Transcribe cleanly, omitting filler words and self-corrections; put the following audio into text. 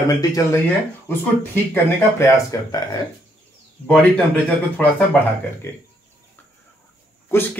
Abnormality चल रही है उसको ठीक करने का प्रयास करता है, बॉडी टेम्परेचर को थोड़ा सा बढ़ा करके। कुछ।